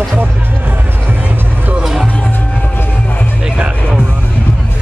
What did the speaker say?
They gotta go running.